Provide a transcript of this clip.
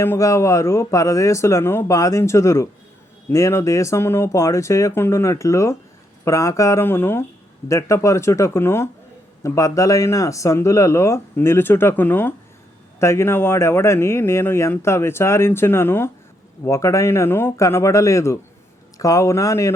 నిశ్చయముగా వారు పరదేశులను బాధించుదురు. నేను దేశమును పాడుచేయకుండునట్లు ప్రాకారమును దిట్టపరచుటకును బద్దలైన సందులలో నిలుచుటకును తగినవాడెవడని నేను ఎంత విచారించినను ఒకడైనను కనబడలేదు. కావున నేను.